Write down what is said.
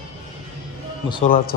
Musola.